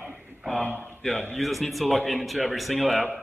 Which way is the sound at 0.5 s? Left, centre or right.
Left.